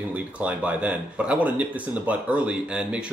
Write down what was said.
Decline by then. But I want to nip this in the bud early and make sure